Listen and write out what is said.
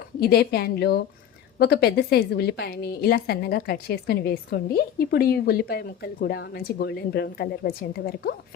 ఇదే ప్యాన్లో ఒక పెద్ద సైజు ఉల్లిపాయని ఇలా సన్నగా కట్ చేసుకుని వేసుకోండి. ఇప్పుడు ఈ ఉల్లిపాయ ముక్కలు కూడా మంచి golden brown colour వచ్చేంత వరకు.